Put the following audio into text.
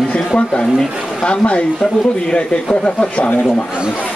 50 anni ha mai saputo dire che cosa facciamo domani.